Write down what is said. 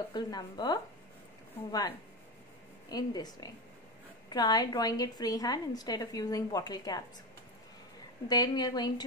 Circle number 1 in this way. Try drawing it freehand instead of using bottle caps. Then we are going to